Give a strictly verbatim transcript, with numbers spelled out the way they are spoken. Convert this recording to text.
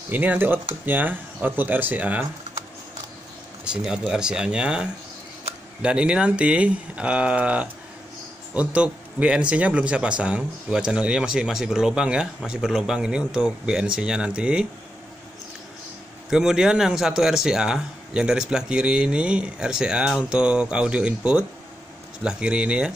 Ini nanti outputnya, output R C A. Di sini output R C A-nya. Dan ini nanti uh, untuk B N C-nya belum saya pasang. Dua channel ini masih masih berlobang ya, masih berlobang ini untuk B N C-nya nanti. Kemudian yang satu R C A, yang dari sebelah kiri ini R C A untuk audio input, sebelah kiri ini ya.